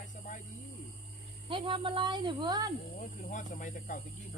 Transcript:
สบายดี ให้ทำอะไรเนี่ยเพื่อน โอ้ยคือฮอดสมัยแต่เก่าตะกี้